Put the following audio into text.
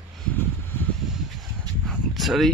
Celý.